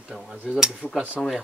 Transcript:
Então, às vezes a bifurcação é